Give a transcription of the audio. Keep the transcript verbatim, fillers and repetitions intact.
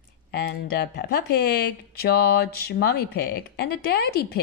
And uh, Peppa Pig, George, Mummy Pig, and Daddy Pig.